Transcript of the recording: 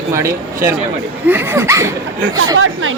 ಮಾಡಿ, ಶೇರ್ ಮಾಡಿ. ಸಪೋರ್ಟ್ ಮಾಡಿ.